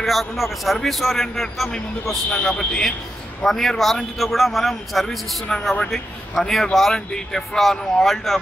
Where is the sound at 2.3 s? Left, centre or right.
Centre.